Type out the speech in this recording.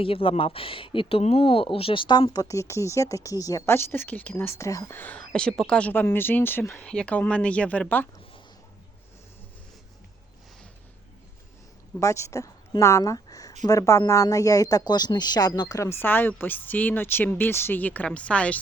Її вламав. І тому вже штамп, от який є, такий є. Бачите, скільки настригла? А ще покажу вам, між іншим, яка у мене є верба. Бачите? Нана. Верба нана, я її також нещадно крамсаю постійно. Чим більше її крамсаєш,